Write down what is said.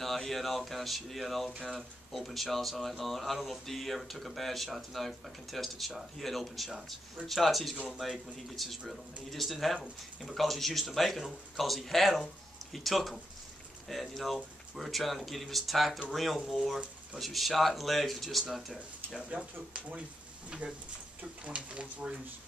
He had all kind of open shots all night long. I don't know if D ever took a bad shot tonight, a contested shot. He had open shots, shots he's going to make when he gets his rhythm. And he just didn't have them. And because he's used to making them, because he had them, he took them. And, you know, we were trying to get him to tack the rim more because your shot and legs are just not there. Yeah. Y'all took 20. You had took 24 threes.